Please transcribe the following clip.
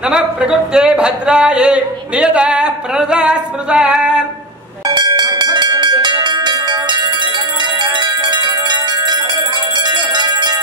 నమ ప్రకృతే భద్రాయే నియతా ప్రణతా స్మృతా.